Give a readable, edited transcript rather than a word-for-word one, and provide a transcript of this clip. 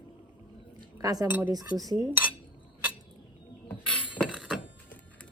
কাঁচামরিচ কুচি।